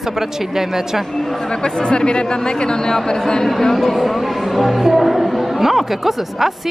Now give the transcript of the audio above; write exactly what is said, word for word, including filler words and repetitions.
Sopracciglia invece. Vabbè, questo servirebbe a me che non ne ho, per esempio. No, che cosa? Ah sì.